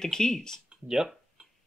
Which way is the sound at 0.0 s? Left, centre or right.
Left.